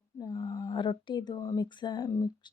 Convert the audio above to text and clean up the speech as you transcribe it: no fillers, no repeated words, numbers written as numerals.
ರೊಟ್ಟಿದು mix.